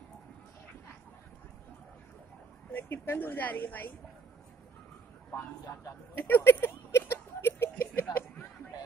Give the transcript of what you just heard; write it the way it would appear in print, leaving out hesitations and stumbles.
कितना दूर जा रही है भाई? पानी जहाँ चालू।